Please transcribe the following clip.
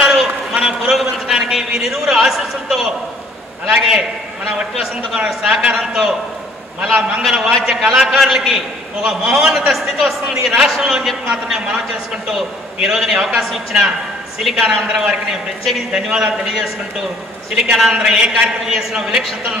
మనం పురోగమించడానికి వీరిరువురు ఆశీస్సులతో, అలాగే మన వట్టి వసంత కుమార్ సహకారంతో మళ్ళా మంగళ వాద్య కళాకారులకి ఒక మహోన్నత స్థితి వస్తుంది ఈ రాష్ట్రంలో అని చెప్పి మాత్రమే మనం చేసుకుంటూ ఈ రోజుని అవకాశం ఇచ్చిన సిలికానాంధ్ర వారికి నేను ప్రత్యేకించి ధన్యవాదాలు తెలియజేసుకుంటూ, సిలికానాంధ్ర ఏ కార్యక్రమం చేసినా విలక్షణతను.